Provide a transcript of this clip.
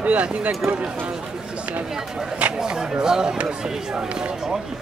Dude, I think that girl just ran a 57.